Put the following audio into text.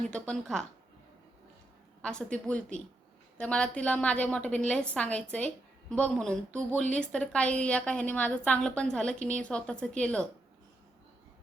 इथं पण खा, असं ती बोलती. तर मला तिला, माझ्या मोठ्या बहिणीला हेच सांगायचं आहे, बघ म्हणून तू बोललीस तर काय या ह्याने माझं चांगलं पण झालं की मी स्वतःचं केलं.